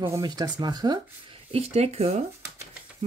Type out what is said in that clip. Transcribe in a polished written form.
Warum ich das mache? Ich decke